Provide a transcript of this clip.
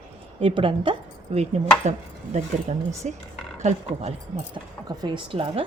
ఇప్పుడంతా వీటిని మొత్తం దగ్గరగా అనేసి కలుపుకోవాలి, మొత్తం ఒక పేస్ట్ లాగా.